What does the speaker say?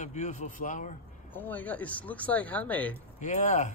A beautiful flower. Oh my God, it looks like handmade. Yeah.